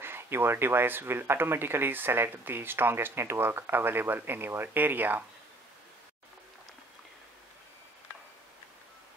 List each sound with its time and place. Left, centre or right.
0.0 s speech: right